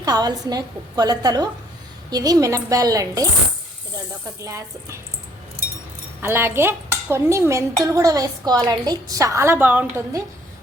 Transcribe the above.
కావాల్సిన కొలతలు, ఇది మినప్బేళ్ళు అండి. ఇదండి ఒక గ్లాసు. అలాగే కొన్ని మెంతులు కూడా వేసుకోవాలండి, చాలా బాగుంటుంది.